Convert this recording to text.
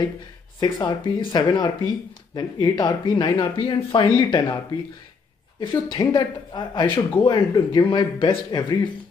Like 6 RPE, 7 RPE, then 8 RPE, 9 RPE, and finally 10 RPE. If you think that I should go and give my best every